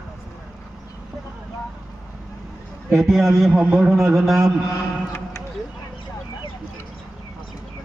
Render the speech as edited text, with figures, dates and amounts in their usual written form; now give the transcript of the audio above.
এতিয়া আমি সম্বৰ্ধনা জনাম।